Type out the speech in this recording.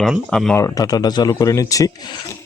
আমার ডাটাটা চালু করে নিচ্ছি।